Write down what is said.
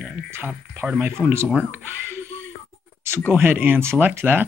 Top part of my phone doesn't work. So go ahead and select that.